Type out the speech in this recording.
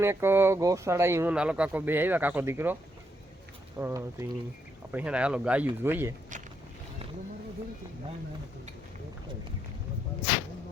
એક ગૌશાળા હું નાલો કાકો બે આવ્યા, કાકો દીકરો. આપણે છે ને હાલો ગાયું જોઈએ.